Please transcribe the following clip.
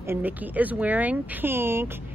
And Mickey is wearing pink.